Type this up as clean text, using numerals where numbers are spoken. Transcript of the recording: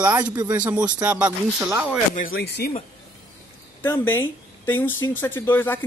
Laje para Vanessa mostrar a bagunça lá, olha a Vanessa lá em cima. Também tem um 572 lá que